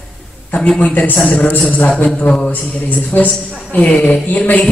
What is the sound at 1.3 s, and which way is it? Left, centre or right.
Speech, left.